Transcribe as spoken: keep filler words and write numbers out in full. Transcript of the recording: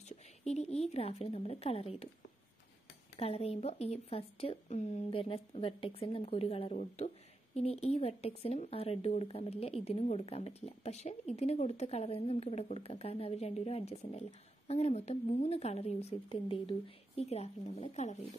ഇനി ഈ ഗ്രാഫിന് നമ്മൾ കളർ ചെയ്തു. കളർ ചെയ്യുമ്പോൾ ഈ ഫസ്റ്റ് വരുന്ന വെർട്ടെക്സിന് നമുക്കൊരു കളർ കൊടുത്തു. ഇനി ഈ വെർട്ടെക്സിനും ആ റെഡ് കൊടുക്കാൻ പറ്റില്ല, ഇതിനും കൊടുക്കാൻ പറ്റില്ല. പക്ഷേ ഇതിന് കൊടുത്ത കളർ തന്നെ നമുക്കിവിടെ കൊടുക്കാം, കാരണം അവർ രണ്ടുപേരും അഡ്ജസ്റ്റന്റ് അല്ല. അങ്ങനെ മൊത്തം മൂന്ന് കളർ യൂസ് ചെയ്തിട്ട് എന്ത് ചെയ്തു, ഈ ഗ്രാഫിൽ നമ്മൾ കളർ ചെയ്തു.